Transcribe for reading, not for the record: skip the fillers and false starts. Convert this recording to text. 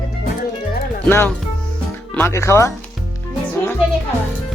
নাও মাকে খাওয়া। খাওয়া।